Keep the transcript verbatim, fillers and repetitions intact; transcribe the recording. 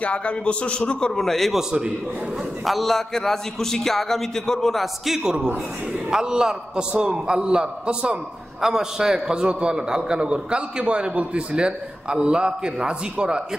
আগামী বছর শুরু করব না এই বছরই? আল্লাহকে রাজি খুশি কি আগামীতে করব না আজকেই করব? আল্লাহর কসম, আল্লাহর কসম, আমার শায়েখ হযরত ওয়ালা ঢালকানগর কালকে বয়ানে বলতেছিলেন, আল্লাহকে রাজি করা।